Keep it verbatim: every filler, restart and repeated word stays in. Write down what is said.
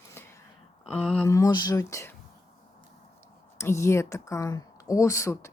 А, можуть, є така осуд.